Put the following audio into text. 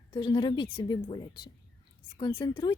Тож не робіть собі боляче. Сконцентруйтесь.